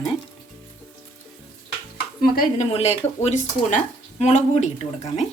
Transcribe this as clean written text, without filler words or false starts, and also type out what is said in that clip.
നമുക്ക് ഇതിൻ്റെ മുകളിലേക്ക് 1 സ്പൂണ് മുളക് പൊടി ഇട്ട് കൊടുക്കാമേ.